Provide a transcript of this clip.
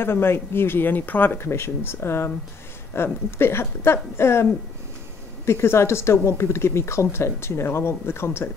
Never make usually any private commissions. Because I just don't want people to give me content, you know, I want the content.